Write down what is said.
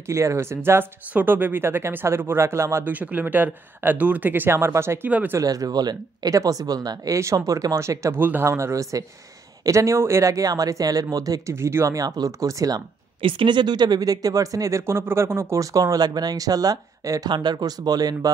Clear হয়েছেন। Just ছোটো baby, তাদেরকে আমি ছাদের উপর রাখলাম আর 200 কিলোমিটার দূর থেকে সে আমার বাসায় কিভাবে চলে আসবে বলেন? এটা পসিবল না। এই সম্পর্কে মানুষের একটা ভুল ধারণা রয়েছে। এটা নিয়েও এর আগে আমার এই চ্যানেলের মধ্যে একটি ভিডিও আমি আপলোড করছিলাম। স্ক্রিনে যে দুইটা বেবি দেখতে পাচ্ছেন, এদের কোনো প্রকার কোনো কোর্স করানো লাগবে না ইনশাল্লাহ। ঠান্ডার কোর্স বলেন বা